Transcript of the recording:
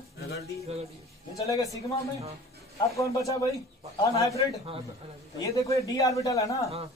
ये चले गए सिग्मा में। अब कौन बचा भाई? अनहाइब्रिड। ये देखो ये डी ऑर्बिटल है ना।